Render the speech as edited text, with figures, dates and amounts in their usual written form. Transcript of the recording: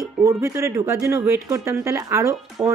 ওর ভেতরে ঢোকার জন্য ওয়েট করতাম তাহলে আরও।